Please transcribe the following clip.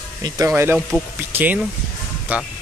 Então ele é um pouco pequeno, tá?